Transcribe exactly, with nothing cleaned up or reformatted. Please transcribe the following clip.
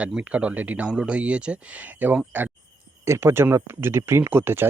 Admit card already download হয়ে গিয়েছে এবং এরপর যে আমরা যদি প্রিন্ট করতে চাই।